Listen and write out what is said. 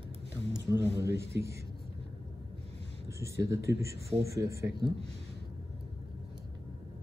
Da muss man aber richtig. Das ist ja der typische Vorführeffekt, ne?